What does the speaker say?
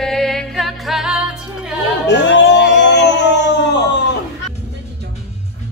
생각하지 않아. 오!